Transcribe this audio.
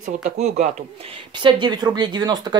Вот такую гату. 59 рублей 90